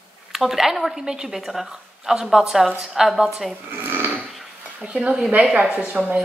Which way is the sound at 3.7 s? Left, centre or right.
Right.